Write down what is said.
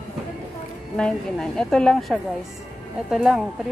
99. Ito lang siya, guys. Ito lang.